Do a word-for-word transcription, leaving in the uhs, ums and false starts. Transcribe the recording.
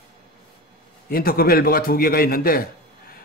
Intake 밸브가 두 개가 있는데.